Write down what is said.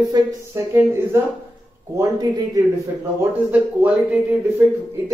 Defect. Second is a quantitative defect. Now what is the qualitative defect? It